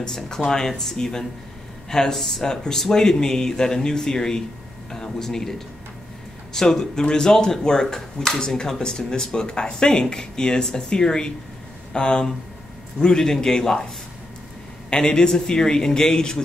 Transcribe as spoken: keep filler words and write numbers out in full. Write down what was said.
And clients even, has uh, persuaded me that a new theory uh, was needed. So the, the resultant work, which is encompassed in this book, I think, is a theory um, rooted in gay life. And it is a theory engaged with